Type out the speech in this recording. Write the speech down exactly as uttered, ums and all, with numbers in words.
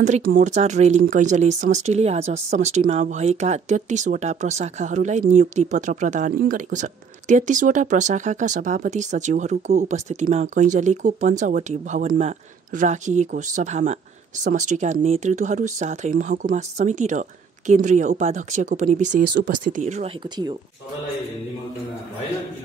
तान्त्रिक मोर्चा रेलिङ कैजले समष्टिले आज समष्टिमा भएका तेत्तीसवटा प्रशाखाहरूलाई नियुक्ति पत्र प्रदान गरेको छ। तेत्तीसवटा प्रशाखाका सभापति सचिवहरूको उपस्थितिमा कैजलेको पञ्चवटी भवनमा राखिएको सभामा समष्टिका नेतृत्वहरू साथै महकुमा समिति र केन्द्रीय उपाध्यक्षको पनि विशेष उपस्थिति रहेको थियो। सबैलाई निमन्त्रणा भएन।